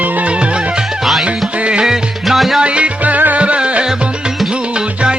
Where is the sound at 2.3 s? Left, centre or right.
Centre.